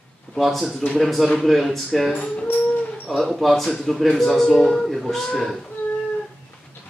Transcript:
Oplácet dobrem za dobro je lidské, ale oplácet dobrem za zlo je božské.